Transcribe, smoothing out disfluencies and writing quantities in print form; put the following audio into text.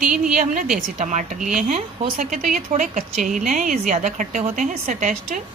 3 ये हमने देसी टमाटर लिए हैं। हो सके तो ये थोड़े कच्चे ही लें, ये ज़्यादा खट्टे होते हैं, इससे टेस्ट।